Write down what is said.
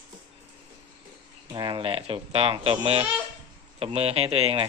นั่นแหละถูกต้องตบมือ ตบมือให้ตัวเองหน่อย